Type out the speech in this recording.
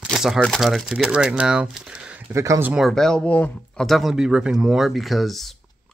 It's a hard product to get right now. If it comes more available, I'll definitely be ripping more because